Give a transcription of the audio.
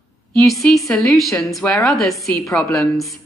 You see solutions where others see problems.